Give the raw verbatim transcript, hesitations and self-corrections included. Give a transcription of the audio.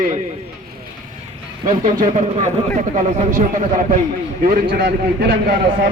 ప్రభుత్వం చేపడుతున్న అభివృద్ధి పథకాలు, సంక్షేమ పథకాలపై వివరించడానికి తెలంగాణ.